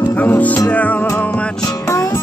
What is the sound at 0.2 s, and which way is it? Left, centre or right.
Music, centre.